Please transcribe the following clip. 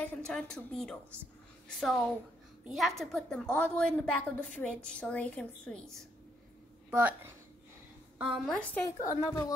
They can turn to beetles. So we have to put them all the way in the back of the fridge so they can freeze. But let's take another look.